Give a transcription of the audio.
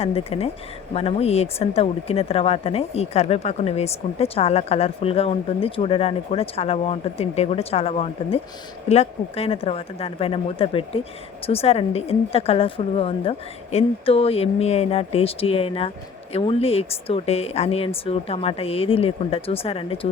అందుకనే మనము ఈ ఎగ్స్ అంతా ఉడికిన తర్వాతనే ఈ కరివేపాకును వేసుకుంటే చాలా కలర్ఫుల్గా ఉంటుంది, చూడడానికి కూడా చాలా బాగుంటుంది, తింటే కూడా చాలా బాగుంటుంది. ఇలా కుక్ అయిన తర్వాత దానిపైన మూత పెట్టి చూసారండి ఎంత కలర్ఫుల్గా ఉందో, ఎంతో ఎమ్మీ అయినా టేస్టీ అయినా ఓన్లీ ఎగ్స్ తోటే, ఆనియన్స్ టమాటా ఏది లేకుండా చూసారండి.